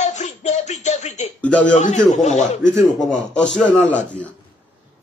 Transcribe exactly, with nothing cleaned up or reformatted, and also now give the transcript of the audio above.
Every day, every day, every day. Ìdàwẹ̀ ní tèmi pọ̀ mọ́ wa ní tèmi pọ̀ mọ́ wa ọ̀sẹ̀ ẹ̀ náà làdìyàn.